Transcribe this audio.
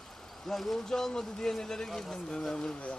Ya yolcu almadı diye nelere girdim be memur bey.